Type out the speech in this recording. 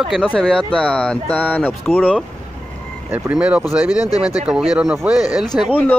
Que no se vea tan, tan oscuro. El primero, pues evidentemente, como vieron, no fue. El segundo.